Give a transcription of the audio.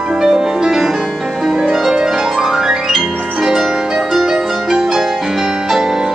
(no speech)